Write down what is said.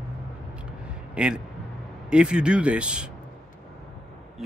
And if you do this,